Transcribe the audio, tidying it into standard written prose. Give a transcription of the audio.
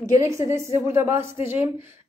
Gerekse de size burada bahsedeceğim.